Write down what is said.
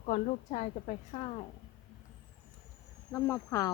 ก่อนลูกชายจะไปค่าย แล้วมาเผา